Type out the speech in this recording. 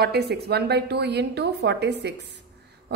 46, 1 by 2 into 46.